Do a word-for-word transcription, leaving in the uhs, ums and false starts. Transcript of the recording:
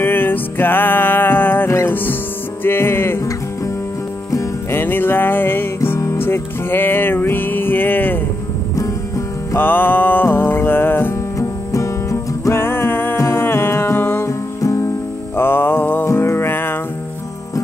Got a stick, and he likes to carry it all around, all around.